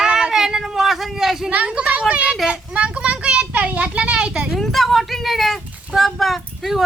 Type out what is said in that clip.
నన్ను మోసం చేసిండు. మంకు మంకు కొట్టిండే. మంకు మంకు చేస్తుంది, అట్లనే అవుతుంది. ఇంత కొట్టిండే అబ్బా.